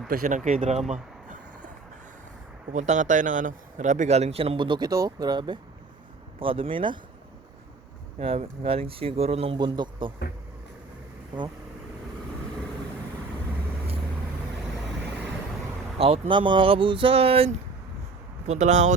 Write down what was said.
Pa siya ng K-drama. Pupunta nga tayo ng ano. Grabe, galing siya ng bundok ito, oh. Grabe. Pakadumi na. Grabe, galing siguro ng bundok to. Oh. Out na mga kabusan. Punta lang ako.